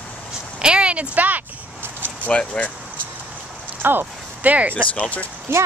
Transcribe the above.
Aaron, it's back! What? Where? Oh, there. Is this sculpture? Yeah.